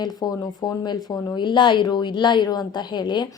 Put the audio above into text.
Phone, phone ಮೇಲೆ phone, ಇಲ್ಲ ಇರು, ಇಲ್ಲ ಇರು ಅಂತ ಹೇಳಿ.